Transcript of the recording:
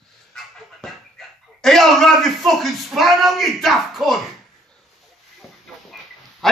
Hey, I'll drive your fucking spine out, you daft cunt.